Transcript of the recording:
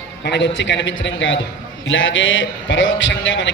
మనకు వచ్చి కనిపించడం కాదు, ఇలాగే పరోక్షంగా మనకి.